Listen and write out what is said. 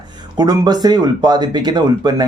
കുടുംബശ്രീ ഉൽപ്പാദിപ്പിക്കുന്ന ഉൽപ്പന്നങ്ങൾ.